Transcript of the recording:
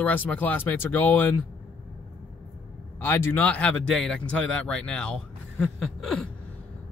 The rest of my classmates are going. I do not have a date, I can tell you that right now.